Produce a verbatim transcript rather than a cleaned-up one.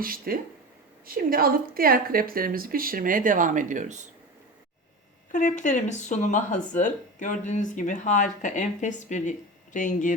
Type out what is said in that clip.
Pişti. Şimdi alıp diğer kreplerimizi pişirmeye devam ediyoruz. Kreplerimiz sunuma hazır. Gördüğünüz gibi harika, enfes bir rengi.